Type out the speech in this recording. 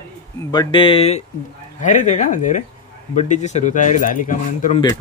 बड्डे आहे रे ते का म्हणजे रे, बड्डेची सर्व तयारी झाली का मग नंतर भेटू.